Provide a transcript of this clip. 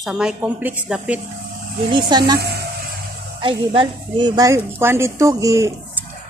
Sa may complex dapit. Gilisan na. Ay gibal kuan dito gi.